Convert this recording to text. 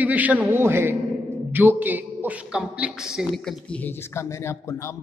Activation वो है जो कि उस कॉम्प्लेक्स से निकलती है जिसका मैंने आपको नाम।